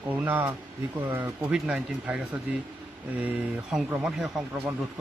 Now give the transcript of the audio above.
Corona যি ক'ভিড-19 ভাইৰাছৰ যি এই সংক্ৰমণ, সেই সংক্ৰমণ ৰোধ।